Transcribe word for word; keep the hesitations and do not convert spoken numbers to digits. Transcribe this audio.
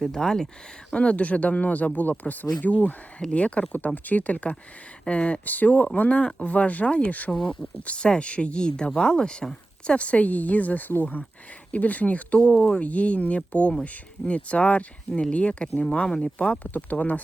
Далі. Вона дуже давно забула про свою лікарку, там вчителька. Е, все, вона вважає, що все, що їй давалося, це все її заслуга. І більше ніхто їй не помощь. Ні цар, ні лікар, ні мама, ні папа. Тобто вона.